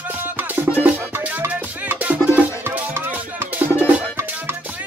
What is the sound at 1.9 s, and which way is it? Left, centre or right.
Music, right.